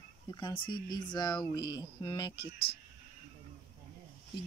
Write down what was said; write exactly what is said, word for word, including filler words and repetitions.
You can see this is how we make it. We